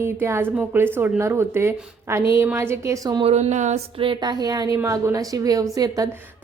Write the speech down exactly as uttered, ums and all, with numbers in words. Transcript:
इथे आज मोकळे सोडणार होते आणि माझे केस समोरून स्ट्रेट आहे आणि मागून अशी वेव्स येतात.